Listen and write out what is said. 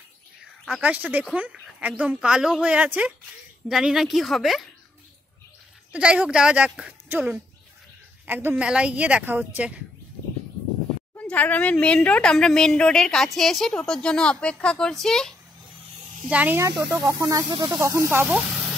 আকাশটা দেখুন একদম কালো হয়ে আছে, জানি না কি হবে। তো যাই হোক, যাওয়া যাক, চলুন একদম মেলায় গিয়ে দেখা হচ্ছে। এখন ঝাড়গ্রামের মেন রোড, আমরা মেন রোডের কাছে এসে টোটোর জন্য অপেক্ষা করছি। জানি না টোটো কখন আসবে, টোটো কখন পাবো।